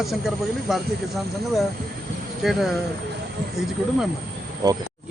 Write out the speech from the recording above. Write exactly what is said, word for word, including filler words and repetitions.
ಶಂಕರ್ ಬಗಲಿ, ಭಾರತೀಯ ಕಿಸಾನ್ ಸಂಘದ state executive member. Okay.